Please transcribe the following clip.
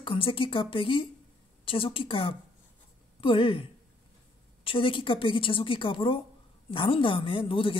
검색키 값 빼기 최소키 값을 최대키 값 빼기 최소키 값으로 나눈 다음에 노드.